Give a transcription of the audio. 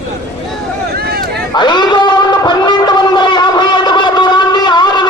ఐదో రౌండ్ 1250 అడుగుల దూరాన్ని 6.